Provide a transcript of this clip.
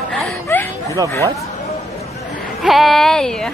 You love what? Hey.